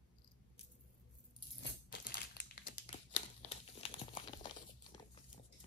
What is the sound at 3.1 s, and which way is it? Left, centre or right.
Crumpling, centre.